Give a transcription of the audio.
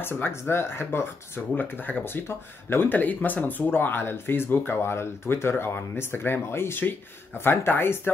بالعكس ده أحب اختصره لك كده حاجة بسيطة. لو انت لقيت مثلا صوره على الفيسبوك أو على التويتر أو على الانستجرام أو اي شيء، فانت عايز.